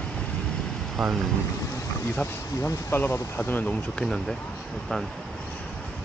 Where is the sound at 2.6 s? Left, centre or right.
Left.